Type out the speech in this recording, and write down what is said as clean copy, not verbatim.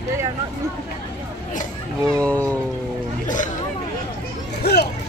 Wow.